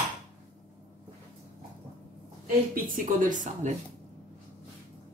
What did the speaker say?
E il pizzico del sale.